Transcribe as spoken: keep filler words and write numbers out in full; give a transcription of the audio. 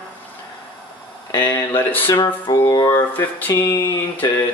And let it simmer for fifteen to